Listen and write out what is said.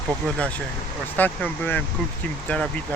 Pogoda się. Ostatnio byłem krótkim, teraz widać.